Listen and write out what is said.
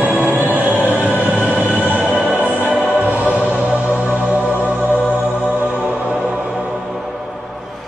(no speech)